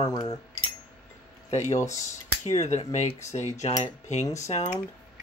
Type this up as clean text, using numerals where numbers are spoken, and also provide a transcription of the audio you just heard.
Armor that you'll hear that it makes a giant ping sound.